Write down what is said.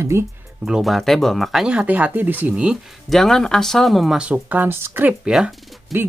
Di global table. Makanya hati-hati di sini, jangan asal memasukkan script ya di.